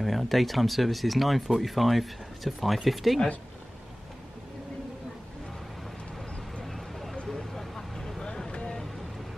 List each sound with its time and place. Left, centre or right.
0.0 s speech: centre
6.6 s vehicle: centre; by 8.7 s left